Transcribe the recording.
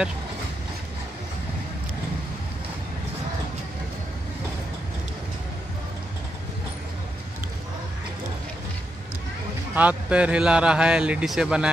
हाथ पैर हिला रहा है, लेडी से बनाया।